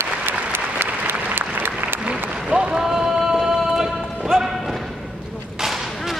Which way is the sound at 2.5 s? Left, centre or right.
Right.